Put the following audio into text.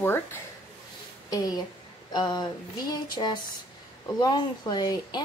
Work, a VHS long play.